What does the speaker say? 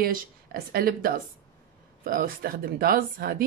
ليش؟ أسأل ب does، فأستخدم does هذه.